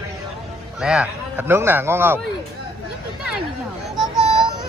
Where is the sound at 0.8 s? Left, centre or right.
Centre.